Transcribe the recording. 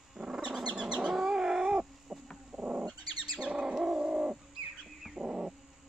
(no speech)